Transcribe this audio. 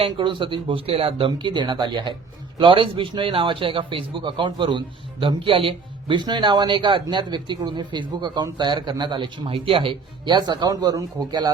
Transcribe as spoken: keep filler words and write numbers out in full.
गँगकडून सतीश भोसलेला धमकी देण्यात आली आहे. लॉरेन्स बिश्नोई नावाच्या एका फेसबुक अकाउंटवरून धमकी आली आहे. बिश्नोई नावाने एका अज्ञात व्यक्तीकडून हे फेसबुक अकाउंट तयार करण्यात आल्याची माहिती आहे. याच अकाउंटवरून खोक्याला.